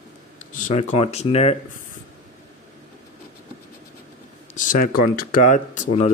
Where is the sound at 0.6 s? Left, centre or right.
Left.